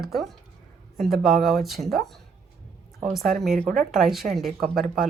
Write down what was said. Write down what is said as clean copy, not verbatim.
ఎంత బాగా వచ్చిందో ఒకసారి మీరు కూడా ట్రై చేయండి కొబ్బరి పాలు.